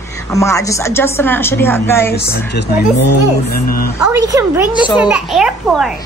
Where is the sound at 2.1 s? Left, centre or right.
Left.